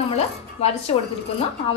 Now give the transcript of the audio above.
നമ്മൾ വരച്ചു കൊടുത്തിരിക്കുന്നു. ആ.